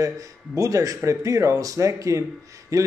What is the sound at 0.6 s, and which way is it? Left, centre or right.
Speech, right.